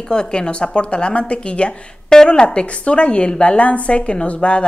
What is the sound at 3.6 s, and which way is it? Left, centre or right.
Speech, left.